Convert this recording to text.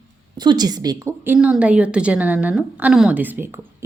ಸೂಚಿಸಬೇಕು, ಇನ್ನೊಂದು 50 ಜನ ನನ್ನನ್ನು ಅನುಮೋದಿಸಬೇಕು.